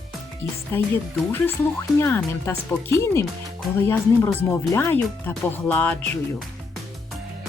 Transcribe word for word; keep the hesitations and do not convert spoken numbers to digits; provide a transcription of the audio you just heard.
І стає дуже слухняним та спокійним, коли я з ним розмовляю та погладжую.